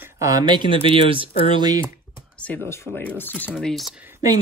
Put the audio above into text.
Making the videos early. Save those for later. Let's do some of these. Making